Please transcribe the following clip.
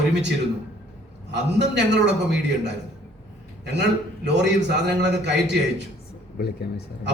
ഒരുമിച്ചിരുന്നു. അന്നും ഞങ്ങളോടൊപ്പം മീഡിയ ഉണ്ടായിരുന്നു. ഞങ്ങൾ ലോറിയിൽ സാധനങ്ങളൊക്കെ കയറ്റി അയച്ചു. വിളിക്കാം സാർ.